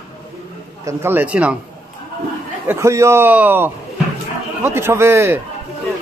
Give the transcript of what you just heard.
Kan kal leh chin ang. E khawi aw va ti tha ve.